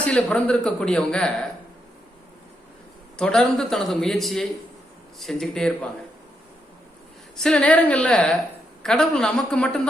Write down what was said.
ராசியில பிறந்திருக்கக்கூடியவங்க தொடர்ந்து தனது முயற்சியை செஞ்சுக்கிட்டே இருப்பாங்க. சில நேரங்கள்ல கடவுள் நமக்கு மட்டும்தான்.